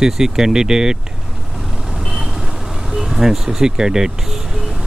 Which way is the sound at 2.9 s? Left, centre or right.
Centre.